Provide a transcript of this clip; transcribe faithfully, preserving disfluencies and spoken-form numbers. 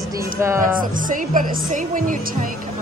Diva. See, but see when you take.